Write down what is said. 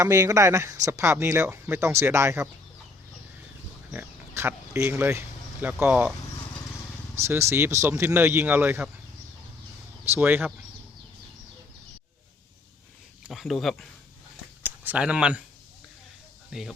ำเองก็ได้นะ สภาพนี้แล้วไม่ต้องเสียดายครับ เนี่ยขัดเองเลย แล้วก็ ซื้อสีผสมทินเนอร์ยิงเอาเลยครับ สวยครับ ดูครับ สายน้ำมัน นี่ครับ